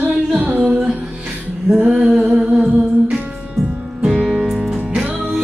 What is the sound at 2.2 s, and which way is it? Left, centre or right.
Humming, centre.